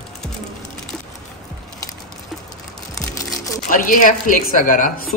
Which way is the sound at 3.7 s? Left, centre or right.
Left.